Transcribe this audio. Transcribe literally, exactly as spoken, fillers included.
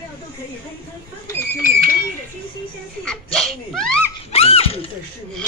都可以喷一喷 Febreze 拥有 Downy 的清新香气。 Downy，你是在市面。